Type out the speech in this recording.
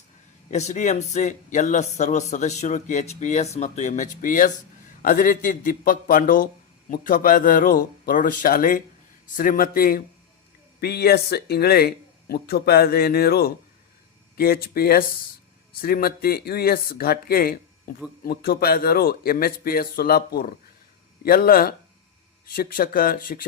SDMC ಎಲ್ಲ ಸರ್ವ ಸದಸ್ಯರು, ಕೆಎಚ್ಪಿಎಸ್ ಮತ್ತು ಎಂಎಚ್ಪಿಎಸ್. ಅದೇ ರೀತಿ ದೀಪಕ್ ಪಾಂಡವ್, ಮುಖ್ಯೋಪಾಧ್ಯಾಯರು, ಪ್ರೌಢಶಾಲೆ, Shrimati PS Ingale, ಮುಖ್ಯೋಪಾಧ್ಯಾಯನಿಯರು, KHPS, Shrimati US Ghatge, ಮುಖ್ಯೋಪಾಧ್ಯಾಯರು, MHPS Solapur. ಎಲ್ಲ ಶಿಕ್ಷಕ.